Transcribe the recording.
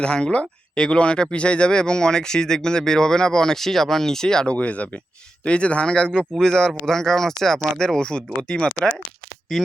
ধানগুলো এগুলো অনেকটা পিছাই যাবে এবং অনেক শীষ দেখবেন যে বের হবে না বা অনেক শীষ আপনার নিচেই আটক হয়ে যাবে। তো এই যে ধান গাছগুলো পুড়ে যাওয়ার প্রধান কারণ হচ্ছে আপনাদের ওষুধ অতিমাত্রায়।